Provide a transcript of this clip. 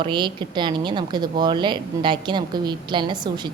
കുറേ കിട്ടുകയാണെങ്കിൽ നമുക്കിതുപോലെ ഉണ്ടാക്കി നമുക്ക് വീട്ടിൽ തന്നെ സൂക്ഷിച്ച്.